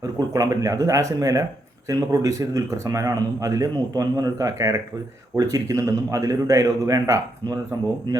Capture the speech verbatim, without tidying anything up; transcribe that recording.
അവർക്ക് ഉൾക്കൊള്ളാൻ പറ്റില്ല. അത് ആ സിനിമയിലെ സിനിമ പ്രൊഡ്യൂസ് ചെയ്ത് ദുൽഖർ സൽമാനാണെന്നും അതിൽ മൂത്തോൻ എന്ന് പറഞ്ഞൊരു ക്യാരക്ടർ ഒളിച്ചിരിക്കുന്നുണ്ടെന്നും അതിലൊരു ഡയലോഗ് വേണ്ട എന്ന് പറഞ്ഞ സംഭവം ഇനി.